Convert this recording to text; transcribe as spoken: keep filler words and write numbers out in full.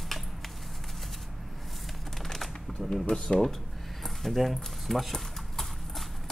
Put a little bit of salt and then smash it.